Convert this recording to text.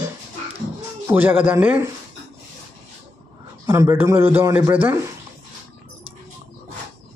పూజ కదండి. మనం బెడ్రూమ్లో చూద్దామండి ఇప్పుడైతే.